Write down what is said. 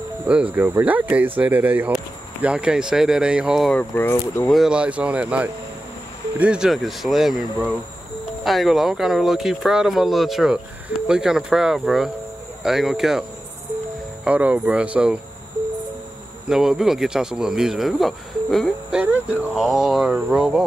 Let's go, bro. Y'all can't say that ain't hard. Y'all can't say that ain't hard, bro. With the wheel lights on at night. But this junk is slamming, bro. I ain't gonna lie, I'm kind of low-key proud of my little truck. Look kind of proud, bro. I ain't gonna count. Hold on, bro. So, you know what? We're gonna get y'all some little music, man. We gonna, man, this is hard, bro. My